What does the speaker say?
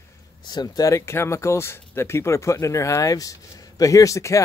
Synthetic chemicals that people are putting in their hives. But here's the catch.